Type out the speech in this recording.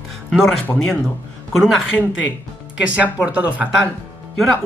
No respondiendo, con un agente que se ha portado fatal, y ahora.